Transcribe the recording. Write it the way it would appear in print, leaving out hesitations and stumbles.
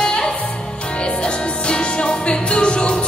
Et sache que si j'en fais toujours.